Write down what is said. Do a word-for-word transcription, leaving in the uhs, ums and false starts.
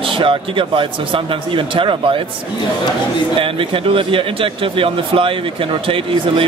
Are gigabytes or sometimes even terabytes. And we can do that here interactively on the fly. We can rotate easily.